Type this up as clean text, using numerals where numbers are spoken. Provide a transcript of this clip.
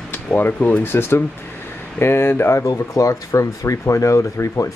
Water cooling system. And I've overclocked from 3.0 to 3.5.